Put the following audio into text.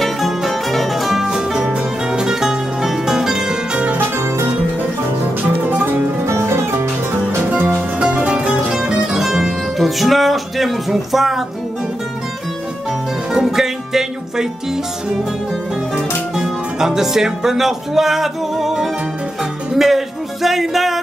Todos nós temos um fado, como quem tem um feitiço, anda sempre a nosso lado, mesmo sem dar.